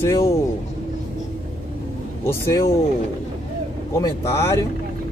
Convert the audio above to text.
O seu comentário.